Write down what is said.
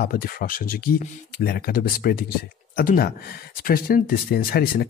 ꯗꯤꯐ꯭ꯔꯥꯛꯁꯟꯁꯤꯒꯤ ꯂꯩꯔꯛꯀꯗꯕ ꯁ꯭ꯄ꯭ꯔꯦꯗꯤꯡꯁꯦ꯫ ꯑꯗꯨꯅ ꯐ꯭ꯔꯦꯁꯅꯦꯜ ꯗꯤꯁꯇꯦꯟꯁ ꯍꯥꯏꯔꯤꯁꯤꯅ।